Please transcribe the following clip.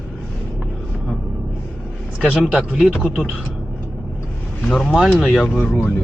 Скажімо так, влітку тут нормально я вирулюю.